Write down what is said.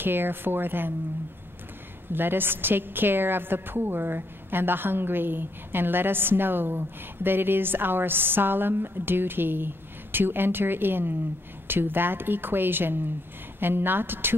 Care for them. Let us take care of the poor and the hungry, and let us know that it is our solemn duty to enter in to that equation and not to